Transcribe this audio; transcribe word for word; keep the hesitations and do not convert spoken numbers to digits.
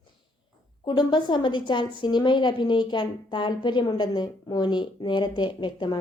കുടുംബം സമ്മതിച്ചാൽ സിനിമയിലഭിനയിക്കാൻ താൽപര്യമുണ്ടെന്ന് മോനി നേരത്തെ വ്യക്തമാക്കി.